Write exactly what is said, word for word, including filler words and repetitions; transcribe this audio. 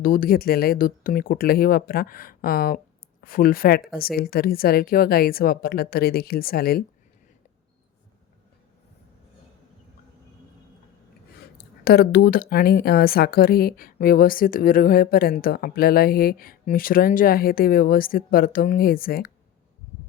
दूध घेतलेलं आहे. दूध तुम्ही कुठलंही वापरा, फुल फॅट असेल तरी चालेल किंवा गाईचं वापरलं तरी देखील चालेल. तर दूध आणि साखर ही व्यवस्थित विरघळेपर्यंत आपल्याला हे मिश्रण जे आहे ते व्यवस्थित परतवून घ्यायचं आहे.